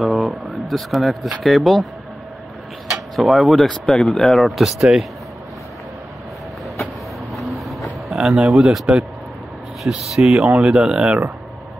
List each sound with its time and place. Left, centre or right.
0.0 s speech: centre
2.9 s speech: centre
7.3 s vehicle: centre
9.8 s speech: centre
10.5 s speech: centre